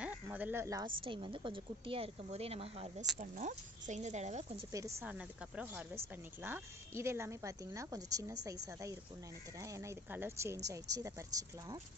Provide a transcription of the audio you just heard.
முதல்ல last time வந்து கொஞ்சம் குட்டியாக இருக்கும்போதே நம்ம ஹார்வெஸ்ட் பண்ணோம். ஸோ இந்த தடவை கொஞ்சம் பெருசானதுக்கப்புறம் ஹார்வெஸ்ட் பண்ணிக்கலாம். இது எல்லாமே பார்த்திங்கன்னா கொஞ்சம் சின்ன சைஸாக தான் இருக்கும்னு நினைக்கிறேன். ஏன்னா இது கலர் சேஞ்ச் ஆயிடுச்சு. இதை பறிச்சுக்கலாம்.